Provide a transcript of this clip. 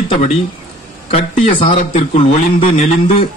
கட்டிய சாரத்திற்குள் ஒளிந்து நெளிந்து.